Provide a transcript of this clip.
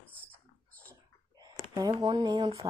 I have one neon.